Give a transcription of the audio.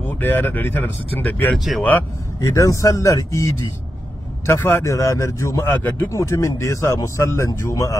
1965 cewa idan sallar Idi ta faɗi ranar Juma'a, ga duk mutumin da ya samu sallan Juma'a.